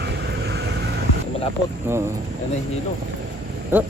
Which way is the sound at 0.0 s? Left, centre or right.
Right.